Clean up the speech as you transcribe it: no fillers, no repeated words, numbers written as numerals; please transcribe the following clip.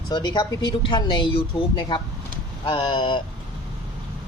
สวัสดีครับพี่ๆทุกท่านใน YouTube นะครับ